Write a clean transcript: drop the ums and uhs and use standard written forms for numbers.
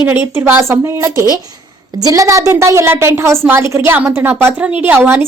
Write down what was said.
ನಡೆಯುತ್ತಿರುವ ಸಮ್ಮೇಳನಕ್ಕೆ ಜಿಲ್ಲಾದಾದ್ಯಂತ ಎಲ್ಲ ಟೆಂಟ್ ಹೌಸ್ ಮಾಲೀಕರಿಗೆ ಆಮಂತ್ರಣ ಪತ್ರ ನೀಡಿ.